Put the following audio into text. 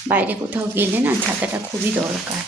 বাইরে কোথাও গেলে না ছাতাটা খুবই দরকার।